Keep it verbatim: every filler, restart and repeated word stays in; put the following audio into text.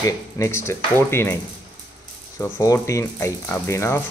Okay next fourteen i so fourteen i அப்படின்னா.